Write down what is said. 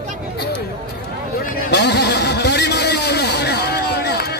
آہا، تاڑی مارو نال نال۔